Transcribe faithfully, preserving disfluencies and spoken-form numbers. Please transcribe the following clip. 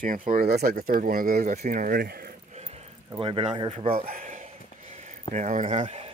In Florida, that's like the third one of those I've seen already. I've only been out here for about an hour and a half.